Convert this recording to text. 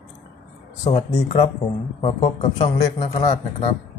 สวัสดีครับผมมาพบกับช่องเลขนาคราชนะครับ